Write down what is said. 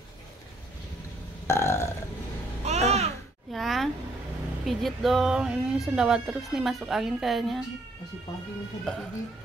Ya, pijit dong. Ini sendawa terus nih, masuk angin kayaknya. Masih pagi minta dipijit.